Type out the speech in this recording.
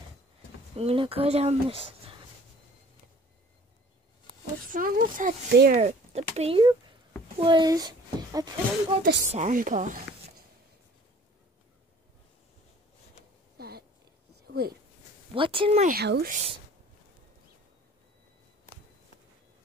I'm gonna go down this. What's wrong with that bear? The bear was... I put him by the sandbar. Wait, what's in my house?